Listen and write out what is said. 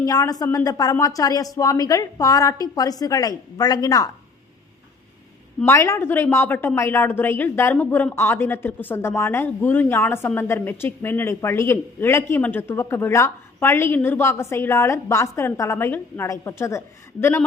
ஞானசம்பந்த பரமாச்சாரிய சுவாமிகள் பாராட்டி பரிசுகளை வழங்கினார். மயிலாடுதுறை மாவட்டம் மயிலாடுதுறையில் தருமபுரம் ஆதீனத்திற்கு சொந்தமான குரு ஞானசம்பந்தர் மெட்ரிக் மேல்நிலைப் பள்ளியின் இலக்கிய மன்ற துவக்க விழா பள்ளியின் நிர்வாக செயலாளர் பாஸ்கரன் தலைமையில் நடைபெற்றது.